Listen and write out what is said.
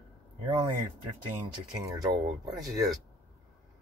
You're only 15, 16 years old. Why don't you just